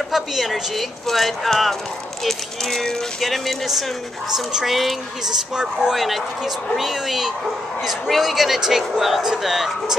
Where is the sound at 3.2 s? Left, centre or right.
Centre.